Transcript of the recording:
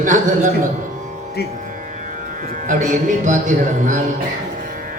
அதெல்லாம் அப்படி எண்ணி பார்த்தீர்களானால்.